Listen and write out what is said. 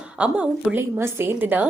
அம்மாவும் பிள்ளையுமா சேர்ந்துதான்.